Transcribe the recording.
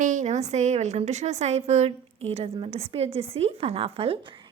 నమస్తే, welcome to show Sai food. ఈరోజు మన రెసిపీ వచ్చేసి ఫలాఫల్.